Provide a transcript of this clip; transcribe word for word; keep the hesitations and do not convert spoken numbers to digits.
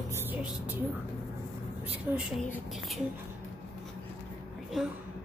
Upstairs too. I'm just gonna show you the kitchen right now.